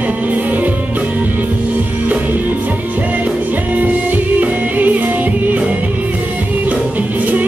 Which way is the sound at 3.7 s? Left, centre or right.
Right.